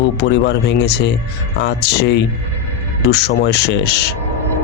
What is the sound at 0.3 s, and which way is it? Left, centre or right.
A man's voice, left.